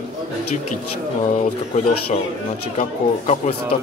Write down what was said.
Džikić, od kako je došao, znači kako vas je tako